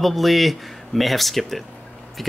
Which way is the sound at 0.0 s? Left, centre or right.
Centre.